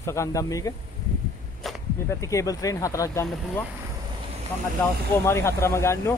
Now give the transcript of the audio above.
කන්දක් මේක. මේ පැත්තේ කේබල් ට්‍රේන් හතරක් ගන්න පුළුවන්. මං අද දවසේ කොහොම හරි හතරම ගන්නවා.